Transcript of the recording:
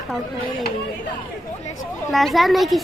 খাওঁ খাওঁ লাগি গ'ল। নাজানো কি।